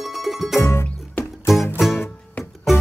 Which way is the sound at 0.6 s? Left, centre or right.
Left.